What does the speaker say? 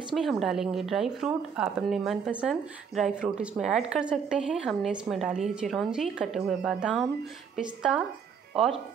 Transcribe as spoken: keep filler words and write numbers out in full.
इसमें हम डालेंगे ड्राई फ्रूट। आप अपने मनपसंद ड्राई फ्रूट इसमें ऐड कर सकते हैं। हमने इसमें डाली है चिरौंजी, कटे हुए बादाम, पिस्ता और।